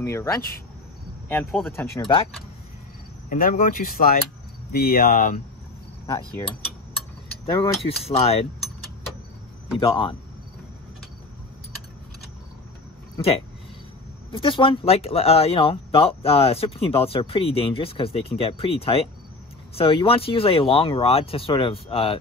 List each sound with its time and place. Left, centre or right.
0.0 s speech: centre
3.3 s speech: left
7.6 s speech: centre
9.8 s speech: centre
14.3 s speech: centre